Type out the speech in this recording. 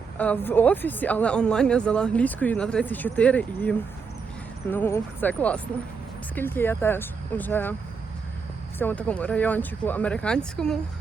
В офісі, але онлайн я здала англійською на 34 і, ну, це класно. Оскільки я теж вже в цьому такому райончику американському.